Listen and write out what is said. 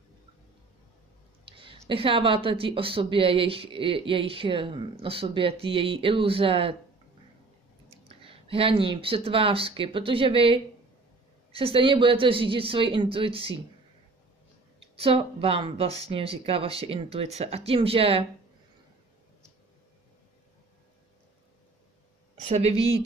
Necháváte té osobě jejich osobě, ty její iluze, hraní, přetvářky, protože vy se stejně budete řídit svojí intuicí. Co vám vlastně říká vaše intuice? A tím, že se vyvíjíte,